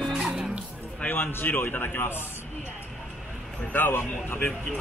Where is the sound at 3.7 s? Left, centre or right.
Left.